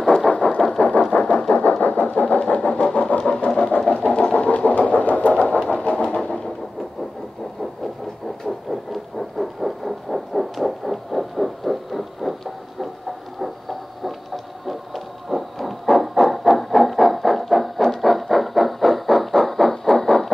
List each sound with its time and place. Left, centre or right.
0.4 s a sound: left
1.1 s vehicle: left
1.5 s vehicle: left
2.4 s vehicle: left
3.2 s music: left
4.0 s vehicle: left
4.3 s vehicle: left
5.7 s a sound: left
5.9 s a sound: centre
8.5 s heart murmur: centre
13.4 s heart murmur: centre
15.2 s a sound: centre